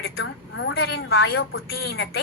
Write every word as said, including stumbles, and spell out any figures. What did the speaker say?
மூடரின் வாயோ புத்தியீனத்தை.